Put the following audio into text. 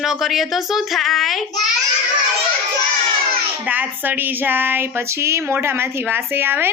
ન કરીએ તો શું થાય? દાંત સડી જાય, પછી મોઢામાંથી વાસે આવે.